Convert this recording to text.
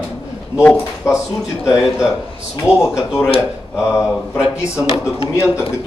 Но по сути-то это слово, которое прописано в документах и